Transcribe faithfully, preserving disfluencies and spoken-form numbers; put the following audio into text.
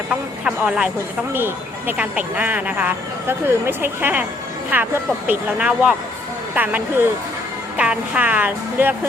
ต้องทำออนไลน์ควรจะต้องมีในการแต่งหน้านะคะ ก็คือไม่ใช่แค่ทาเพื่อปกปิดแล้วหน้าวอก แต่มันคือ การทาเลือก